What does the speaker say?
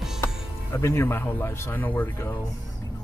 I've been here my whole life, so I know where to go.